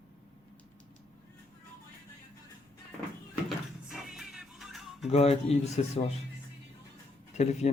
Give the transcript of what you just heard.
Gayet iyi bir sesi var. Telif.